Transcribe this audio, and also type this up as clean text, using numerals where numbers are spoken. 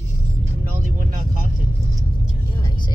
I'm the only one not coughing. Yeah, I say.